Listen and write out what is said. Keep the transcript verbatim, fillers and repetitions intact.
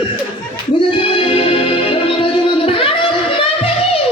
বুঝেছি বুঝেছি। তোর মাথায় দিমাগ আছে। ভারত মাতা কি।